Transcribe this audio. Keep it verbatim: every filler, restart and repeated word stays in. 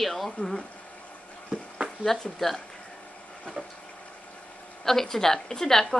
Mm-hmm. That's a duck. Okay, it's a duck. It's a duck. Go.